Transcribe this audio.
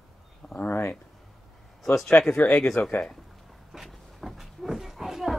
All right. So let's check if your egg is okay. Mr. Eggo.